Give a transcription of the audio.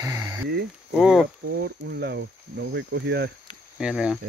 Y cogida por un lado, no fue cogida. Mira.